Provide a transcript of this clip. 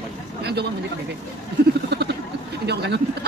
Ang jowa mo, hindi pa bebe. Hindi ako ganun.